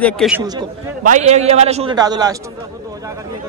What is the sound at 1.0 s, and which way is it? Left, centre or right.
A man's voice, right.